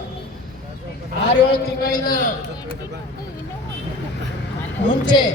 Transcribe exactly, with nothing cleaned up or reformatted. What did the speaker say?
ಆರೇಳು ತಿಂಗಳಿನ ಮುಂಚೆ.